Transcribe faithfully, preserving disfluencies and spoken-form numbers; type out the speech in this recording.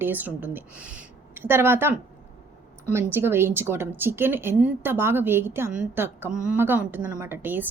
Taste ఉంటుంది. తర్వాత మంచిగా వేయించుకోవటం. చికెన్ ఎంత బాగా వేగితే అంత కమ్మగా ఉంటుందన్నమాట టేస్ట్.